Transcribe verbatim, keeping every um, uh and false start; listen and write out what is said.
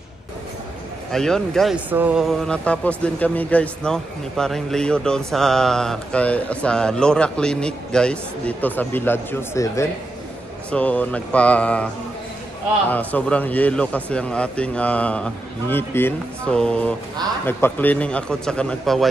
Ayun guys, so natapos din kami guys, no, ni paring Leo doon sa kay, sa Laura Clinic guys, dito sa Villaggio seven. So nagpa uh, sobrang yellow kasi ang ating uh, ngipin. So nagpa-cleaning ako tsaka nagpa